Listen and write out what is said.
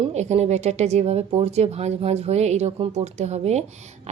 এখানে ব্যাটারটা যেভাবে পড়ছে ভাঁজ ভাঁজ হয়ে এরকম পড়তে হবে।